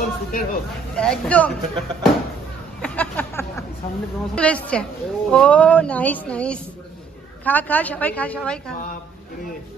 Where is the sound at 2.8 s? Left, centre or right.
Centre.